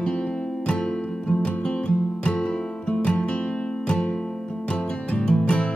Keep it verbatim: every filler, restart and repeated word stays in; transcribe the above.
(no speech)